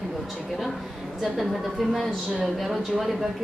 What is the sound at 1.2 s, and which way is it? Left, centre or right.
A woman's voice, centre.